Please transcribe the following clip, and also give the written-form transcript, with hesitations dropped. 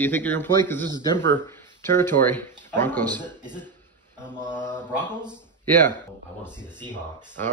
Do you think you're going to play? Because this is Denver territory. Broncos. Is it Broncos? Yeah. I want to see the Seahawks. All